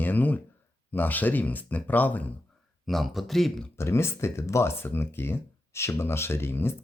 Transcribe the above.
0. Наша рівність неправильна. Нам потрібно перемістити два сірники, щоб наша рівність